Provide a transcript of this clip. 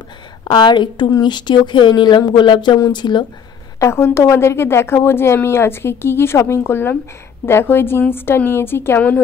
আর একটু মিষ্টিও খেয়ে নিলাম, গোলাপ জামুন ছিল। এখন তোমাদেরকে দেখাবো যে আমি আজকে কি কি শপিং করলাম। দেখো এই জিন্সটা নিয়েছি, কেমন।